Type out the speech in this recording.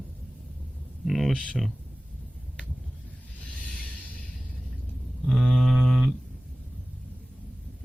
Ну, ось все.